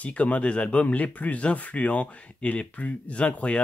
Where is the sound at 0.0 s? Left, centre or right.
Left.